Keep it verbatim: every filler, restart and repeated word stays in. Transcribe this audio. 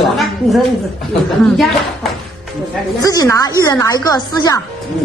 嗯，自己拿，一人拿一个，试下。